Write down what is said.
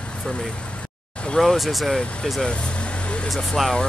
for me. A rose is a flower.